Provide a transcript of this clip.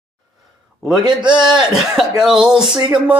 Look at that! I got a whole sink of